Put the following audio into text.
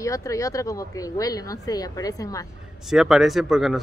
Y otro y otro, como que huele, no sé, y aparecen más. Sí aparecen porque nosotros